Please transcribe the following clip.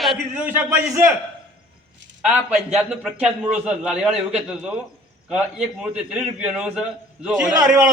નાખી દીધું શાકભાજી છે. આ પંજાબનો પ્રખ્યાત મૂળો છે. લારીવાળો એવું કહેતો હતો કે એક મૂળો 33 રૂપિયાનો છે. જો. શી લારીવાળો?